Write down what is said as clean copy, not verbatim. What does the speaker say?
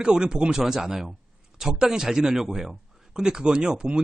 그러니까 우리는 복음을 전하지 않아요. 적당히 잘 지내려고 해요. 근데 그건요, 본문.